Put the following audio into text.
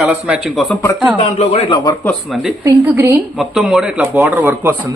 Colours matching కోసం ప్రతి దాంట్లో కూడా ఇట్లా వర్క్ వస్తుందండి. Pink, green. మొత్తం కూడా ఇట్లా బార్డర్ వర్క్ వస్తుంది.